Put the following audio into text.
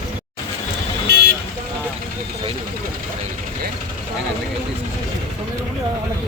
Side.